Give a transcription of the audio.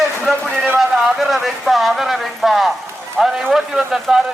சிறப்பு நினைவாக அகர வெண்பா, அகர வெண்பா. அதனை ஓட்டி வந்த சாரதி.